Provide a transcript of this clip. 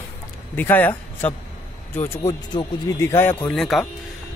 दिखाया सब जो कुछ भी दिखाया खोलने का।